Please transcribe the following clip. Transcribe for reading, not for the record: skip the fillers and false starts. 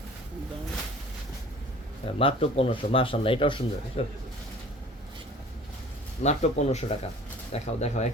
হ্যাঁ, মাত্র 1500। মাশাআল্লাহ, এটাও সুন্দর, মাত্র 1500 টাকা। দেখাও দেখাও।